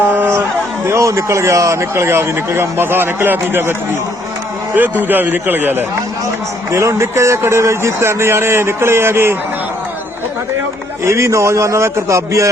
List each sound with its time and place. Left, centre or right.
0.0 s a sound: right
0.9 s a man's voice: right
6.7 s a man's voice: right
11.0 s a man's voice: right